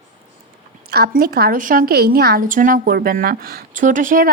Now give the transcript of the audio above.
আপনি কারোর সঙ্গে এই নিয়ে আলোচনাও করবেন না। ছোট সাহেব।